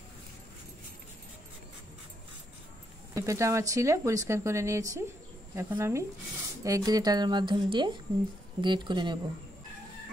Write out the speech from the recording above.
পেঁপেটা আমার ছিলে পরিষ্কার করে নিয়েছি। এখন আমি এই গ্রেটারের মাধ্যম দিয়ে গ্রেট করে নেব।